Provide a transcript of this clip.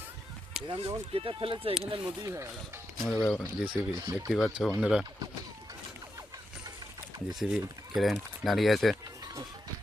এরকম যখন কেটে ফেলেছে, এখানে নদী হয়ে গেল। জেসিবি দেখতে পাচ্ছ বন্ধুরা, জেসিবি ক্রেন দাঁড়িয়ে আছে।